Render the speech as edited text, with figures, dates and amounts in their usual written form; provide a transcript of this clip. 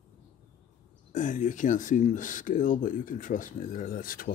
And you can't see the scale, but you can trust me there. That's 12.